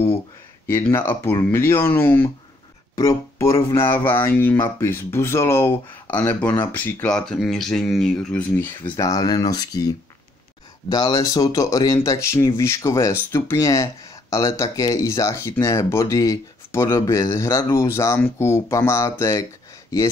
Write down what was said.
1,5 milionům pro porovnávání mapy s buzolou anebo například měření různých vzdáleností. Dále jsou to orientační výškové stupně, ale také i záchytné body v podobě hradů, zámků, památek,